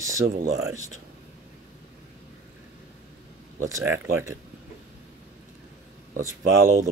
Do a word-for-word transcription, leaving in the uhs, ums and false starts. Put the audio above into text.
Civilized. Let's act like it. Let's follow the